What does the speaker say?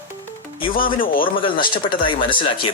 യുവാവിന് ഓർമ്മകൾ നഷ്ടപ്പെട്ടതായി മനസ്സിലാക്കിയത്.